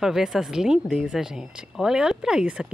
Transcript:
Pra ver essas lindezas, gente. Olha, olha pra isso aqui.